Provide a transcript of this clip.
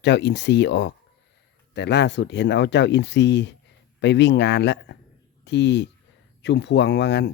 เจ้าอินซีออก แต่ล่าสุดเห็นเอาเจ้าอินซีไปวิ่งงานแล้ว ที่ ชุมพวงว่างั้น